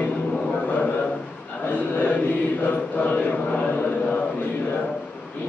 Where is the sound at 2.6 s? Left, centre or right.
Left.